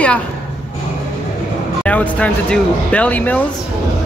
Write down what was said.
Yeah. Now it's time to do belly mills.